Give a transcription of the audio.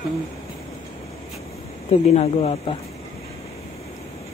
Ito ginagawa pa.